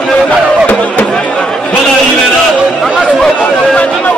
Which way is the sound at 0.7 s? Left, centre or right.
Left.